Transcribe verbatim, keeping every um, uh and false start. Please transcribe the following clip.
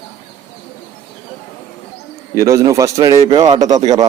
ఈరోజు నువ్వు first ready అయిపోయావు, ఆటో తాతగారు.